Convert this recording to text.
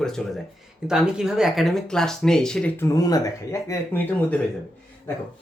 করে চলে যায়। কিন্তু আমি কিভাবে একাডেমিক ক্লাস নেই সেটা একটু নমুনা দেখাই, এক মিনিটের মধ্যে হয়ে যাবে। দেখো।